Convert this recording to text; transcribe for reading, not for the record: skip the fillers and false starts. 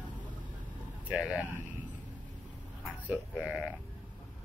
Jalan masuk ke.